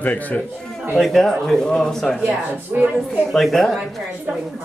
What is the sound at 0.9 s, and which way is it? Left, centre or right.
Speech, centre.